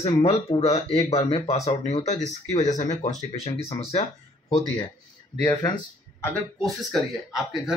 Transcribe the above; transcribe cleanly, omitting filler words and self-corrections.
से मल पूरा एक बार में पास आउट नहीं होता, जिसकी वजह से हमें कॉन्स्टिपेशन की समस्या होती है। डियर फ्रेंड्स, अगर कोशिश करिए आपके घर।